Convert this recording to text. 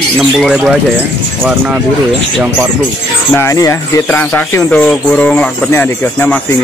60.000 aja ya, warna biru ya, yang parblue. Nah ini ya, di transaksi untuk burung lakbetnya di kiosnya Mas.